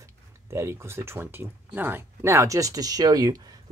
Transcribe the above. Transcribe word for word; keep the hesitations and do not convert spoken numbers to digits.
That equals the twenty-nine. Now, just to show you,